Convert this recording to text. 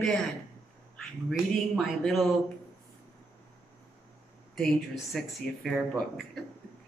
Bed. I'm reading my little Dangerous Sexy Affair book.